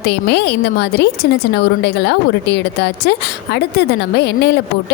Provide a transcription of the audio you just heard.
எல்லாத்தையுமே இந்த மாதிரி சின்ன சின்ன உருண்டைகளாக உருட்டி எடுத்தாச்சு. அடுத்து இதை நம்ம எண்ணெயில் போட்டு